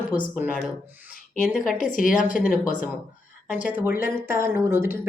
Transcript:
పూసుకున్నాడు. ఎందుకంటే శ్రీరామచంద్రుని కోసము. అంచేత ఒళ్ళంతా నువ్వు నుదుటిన.